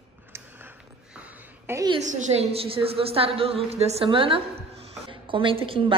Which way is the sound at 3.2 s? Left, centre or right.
Right.